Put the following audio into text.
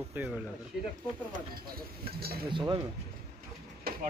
Құя беріп жатыр. Шелек толтырма. Солай ма?